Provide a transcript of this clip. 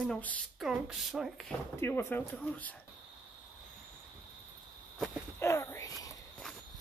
No skunks, I can deal without those. Alrighty.